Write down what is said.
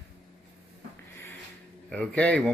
Okay, one